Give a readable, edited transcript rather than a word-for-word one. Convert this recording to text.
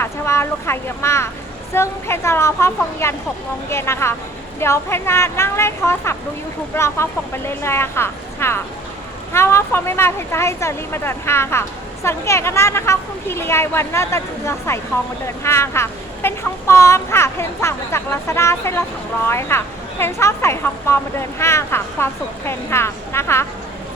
ใช่ว่าลูกค้าเยอะมาก ซึ่งเพนจะรอพ่อฟงยัน6โมงเย็นนะคะ เดี๋ยวเพนจะนั่งเล่นโทรศัพท์ดู YouTube รอพ่อฟงไปเรื่อยๆอะค่ะ ค่ะ ถ้าว่าฟงไม่มาเพนจะให้เจอรี่มาเดินห้างค่ะ สังเกตกันได้นะคะ คุณพีริยายวันเนอร์จะใส่ทองมาเดินห้างค่ะ เป็นทองปลอมค่ะ เพนสั่งมาจากลาซาด้าเส้นละ200ค่ะ เพนชอบใส่ทองปลอมมาเดินห้างค่ะ ความสุขเพนค่ะนะคะ